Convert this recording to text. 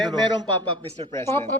Meron pop-up, Mr. President.